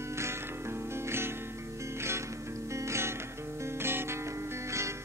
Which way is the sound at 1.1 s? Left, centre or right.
Right.